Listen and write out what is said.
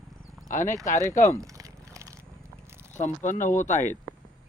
अनेक कार्यक्रम संपन्न होत आहेत.